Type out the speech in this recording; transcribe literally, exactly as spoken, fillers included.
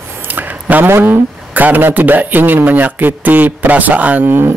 Namun karena tidak ingin menyakiti perasaan.